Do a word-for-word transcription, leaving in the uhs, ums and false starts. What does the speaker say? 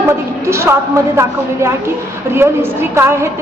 मध्ये इतकी शॉर्टमध्ये दाखवलेली आहे की रिअल हिस्ट्री काय आहे ते.